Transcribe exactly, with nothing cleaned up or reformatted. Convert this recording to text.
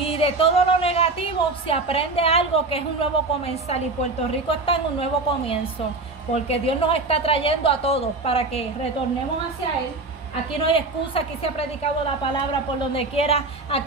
Y de todo lo negativo se aprende algo que es un nuevo comenzar. Y Puerto Rico está en un nuevo comienzo, porque Dios nos está trayendo a todos para que retornemos hacia Él. Aquí no hay excusa, aquí se ha predicado la palabra por donde quiera. Aquí